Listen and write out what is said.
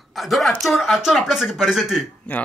Donc atio na place ya kiparisien te.